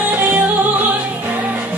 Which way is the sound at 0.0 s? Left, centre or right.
Right.